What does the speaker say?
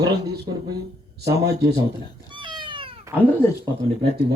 తీసుకొని పోయి సమాధి చేసి అవతలేస్తారు. అందరూ చచ్చిపోతామండి ప్రతి.